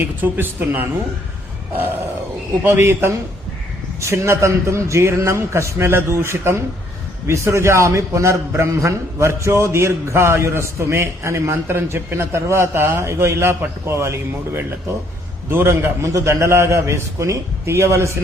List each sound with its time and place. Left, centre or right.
0.0 s speech: right
2.6 s a man's voice: right